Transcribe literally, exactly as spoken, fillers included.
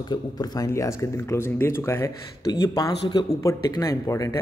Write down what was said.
के ऊपर फाइनली आज के दिन क्लोजिंग दे चुका है। तो ये पाँच सौ के ऊपर टिकना इंपॉर्टेंट है।